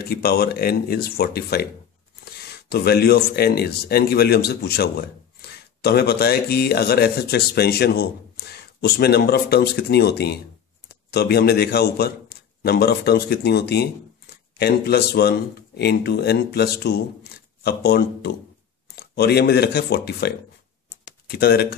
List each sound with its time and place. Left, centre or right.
0.0 s a man's voice: left
21.0 s typing: left